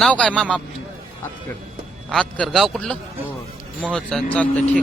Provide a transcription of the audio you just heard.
नाव काय मामा? आतकर. आतकर. गाव कुठलं? मोहचा. चालतंय, ठीक.